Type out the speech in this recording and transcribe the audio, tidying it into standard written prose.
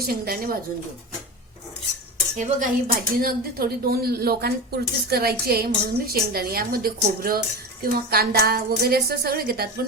शेंगदाणे भाजून घेऊ. हे बघा, ही भाजी ना अगदी थोडी दोन लोकांपुरतीच करायची आहे, म्हणून मी शेंगदाणे, यामध्ये खोबरं किंवा कांदा वगैरे असं सगळं घेतात, पण.